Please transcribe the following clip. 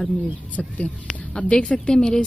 मिल सकते हैं। आप देख सकते हैं मेरे।